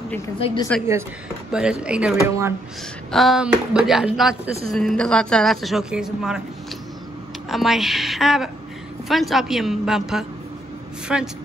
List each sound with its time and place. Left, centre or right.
0.9 s a woman's voice: centre
7.4 s a woman's voice: centre